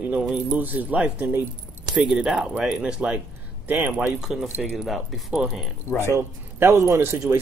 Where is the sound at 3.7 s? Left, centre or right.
Right.